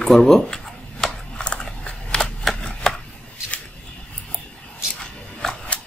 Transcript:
করব।